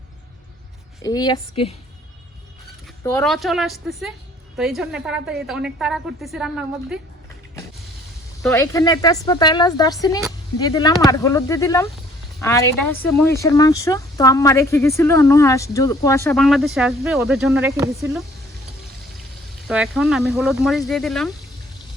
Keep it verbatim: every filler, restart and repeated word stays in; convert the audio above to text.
এই আজকে তো ওরাও চলে আসতেছে, তো এই জন্য তাড়াতাড়ি অনেক তাড়া করতেছি রান্নার মধ্যে। তো এখানে তেজপাতা, এলাচ, দারচিনি দিয়ে দিলাম আর হলুদ দিয়ে দিলাম। আর এটা হচ্ছে মহিষের মাংস। তো আম্মা রেখে গেছিলো, নুহাস কুয়াশা বাংলাদেশে আসবে, ওদের জন্য রেখে গেছিলো। তো এখন আমি হলুদ মরিচ দিয়ে দিলাম।